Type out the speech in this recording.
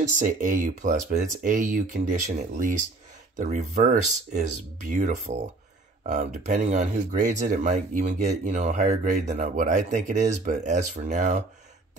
Say AU plus, but it's AU condition at least. The reverse is beautiful. Depending on who grades it, it might even get, you know, a higher grade than what I think it is. But as for now,